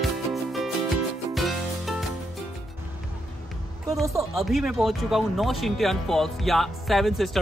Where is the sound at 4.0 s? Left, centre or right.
Centre.